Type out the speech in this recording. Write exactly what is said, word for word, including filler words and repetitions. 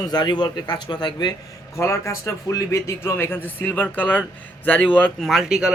জারি ওয়ার্কের কাজ করা থাকবে। গলার কাজটা ফুললি ব্যতিক্রম। এখানে silver colour zari work, multi colour.